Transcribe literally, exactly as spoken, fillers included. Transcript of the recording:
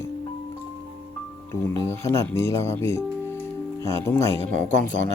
ดูเนื้อขนาดนี้แล้วครับพี่ หาตรงไหนครับผมเอากล้องซ้อนนะ